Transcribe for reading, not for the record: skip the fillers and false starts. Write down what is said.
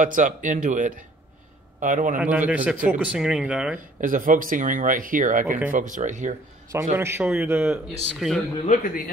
Up into it. I don't want to move it. And then there's a focusing ring there, right? There's a focusing ring right here. I can focus it right here. So I'm going to show you the screen. So if we look at the